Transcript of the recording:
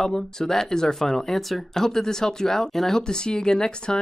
So that is our final answer. I hope that this helped you out, and I hope to see you again next time.